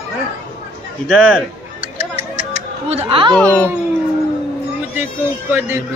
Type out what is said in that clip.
इधर। आओ, देखो ऊपर देखो।